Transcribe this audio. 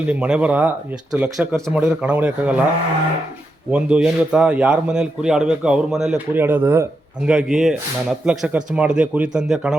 ನಿಮ್ಮ ಮನೆ ಬರ ಎಷ್ಟು ಲಕ್ಷ ಖರ್ಚು ಮಾಡಿದ್ರೆ ಕಣ ಹೊಡೆಯೋಕ್ಕಾಗಲ್ಲ. ಒಂದು ಏನು ಗೊತ್ತಾ, ಯಾರ ಮನೇಲಿ ಕುರಿ ಆಡಬೇಕು ಅವ್ರ ಮನೇಲೇ ಕುರಿ ಆಡೋದು. ಹಂಗಾಗಿ ನಾನು 10 ಲಕ್ಷ ಖರ್ಚು ಮಾಡಿದೆ, ಕುರಿ ತಂದೆ, ಕಣ.